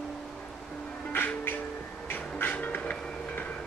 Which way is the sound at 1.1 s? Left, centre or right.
Left.